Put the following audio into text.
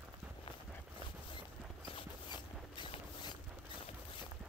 (no speech)